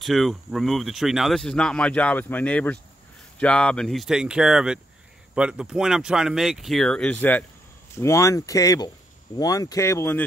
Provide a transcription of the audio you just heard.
To remove the tree. Now, this is not my job. It's my neighbor's job, and he's taking care of it. But the point I'm trying to make here is that one cable in this